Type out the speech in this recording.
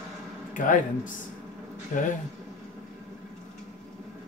Guidance. Okay.